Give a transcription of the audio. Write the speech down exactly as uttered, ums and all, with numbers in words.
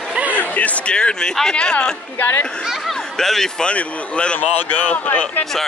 You scared me. I know. You got it? That'd be funny. Let them all go. Oh my goodness. Sorry.